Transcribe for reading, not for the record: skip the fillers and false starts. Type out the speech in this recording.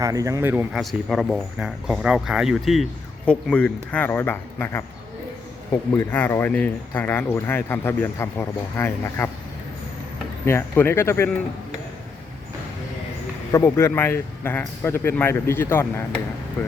คานี้ยังไม่รวมภาษีพรบนะของเราขายอยู่ที่ 65,000 บาทนะครับ 65,000 นี่ทางร้านโอนให้ทำทะเบียนทำพรบให้นะครับ เนี่ยตัวนี้ก็จะเป็น ระบบเรือนไม้นะฮะก็จะเป็นไม้แบบดิจิตอลนะเนี่ยฮะเปิด